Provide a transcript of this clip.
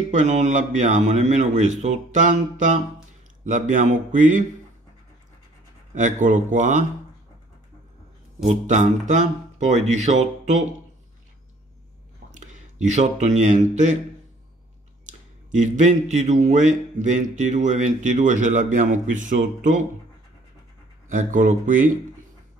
Non l'abbiamo nemmeno questo. 80 l'abbiamo qui, eccolo qua, 80. Poi 18, 18 niente. Il 22, 22, 22 ce l'abbiamo qui sotto, eccolo qui.